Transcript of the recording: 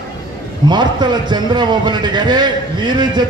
మార్తల చంద్రబాబు రెడ్డి గారే వీరి.